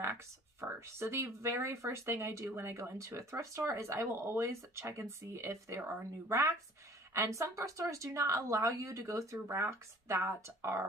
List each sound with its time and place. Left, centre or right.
0.7 s speech: right